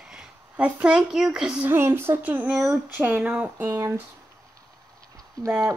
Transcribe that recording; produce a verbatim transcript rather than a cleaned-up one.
I thank you because I am such a new channel and that.